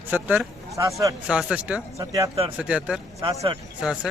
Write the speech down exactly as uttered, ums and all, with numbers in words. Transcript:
सत्तर. सहासष्ट. सहासष्ट. सत्याहत्तर. सत्याहत्तर. सहासष्ट. सहासष्ट.